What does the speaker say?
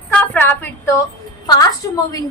Profit తో fast moving.